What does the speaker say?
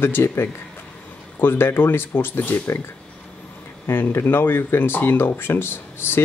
The JPEG, because that only supports the JPEG. And now you can see in the options, save.